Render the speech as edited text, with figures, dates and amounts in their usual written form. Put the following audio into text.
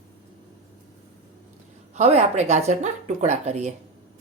હવે આપણે ગાજરના ટુકડા કરીએ.